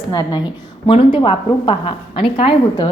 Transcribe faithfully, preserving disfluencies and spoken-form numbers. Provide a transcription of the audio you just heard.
असणार नाही, म्हणून ते वापरून पहा आणि काय होतं.